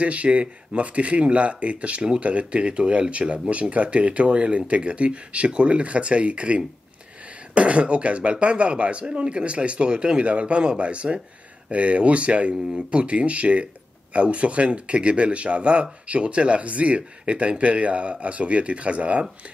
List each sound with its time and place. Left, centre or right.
0.0 s speech: right